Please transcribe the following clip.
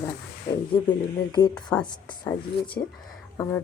এই যে বেলুনের গেট ফার্স্ট সাজিয়েছে। আমরা।